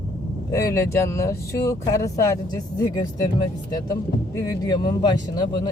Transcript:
Öyle canlar. Şu karı sadece size göstermek istedim. Bir videomun başına bunu.